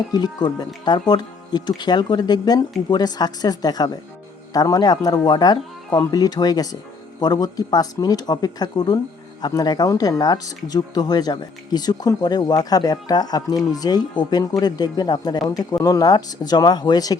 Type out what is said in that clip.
Click করবেন। তারপর একটু খেয়াল করে দেখবেন উপরে সাকসেস দেখাবে, তার মানে আপনার অর্ডার কমপ্লিট হয়ে গেছে। পরবর্তী 5 মিনিট অপেক্ষা করুন, আপনার অ্যাকাউন্টে নাটস যুক্ত হয়ে যাবে। কিছুক্ষণ পরে ওয়াকহাব অ্যাপটা আপনি নিজেই ওপেন করে দেখবেন আপনার অ্যাকাউন্টে কোনো নাটস জমা হয়েছে।